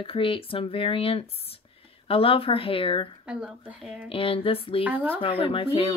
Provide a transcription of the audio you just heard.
Create some variants. I love her hair. I love the hair. And this leaf is probably my favorite.